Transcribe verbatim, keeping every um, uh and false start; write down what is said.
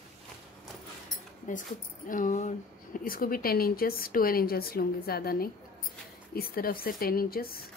मैं इसको इसको भी ten inches twelve inches लूँगी, ज़्यादा नहीं। इस तरफ से टेन इंचेस।